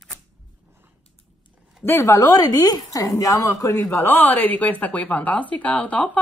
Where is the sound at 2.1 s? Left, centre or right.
Left.